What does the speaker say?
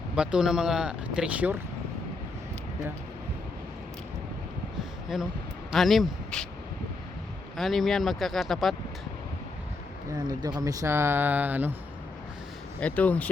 Bato ng mga treasure. Yan. Yan oh. Anim. Anim yan magkakatapat. Yan, dito kami sa ano. Ito.